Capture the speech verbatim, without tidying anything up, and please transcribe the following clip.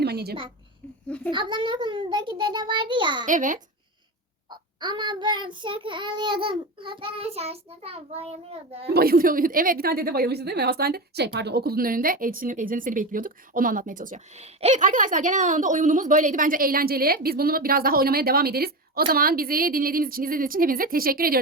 Anneciğim. Bak. Ablamın okulundaki dede vardı ya. Evet. Ama böyle şakalıyordum. Hastane çarşısında tam bayılıyordu. Bayılıyor. Evet, bir tane dede bayılmıştı değil mi? Hastanede şey pardon okulun önünde Ece'nin Ece'nin seni bekliyorduk. Onu anlatmaya çalışıyor. Evet arkadaşlar, genel anlamda oyunumuz böyleydi. Bence eğlenceli. Biz bunu biraz daha oynamaya devam ederiz. O zaman bizi dinlediğiniz için, izlediğiniz için hepinize teşekkür ediyoruz.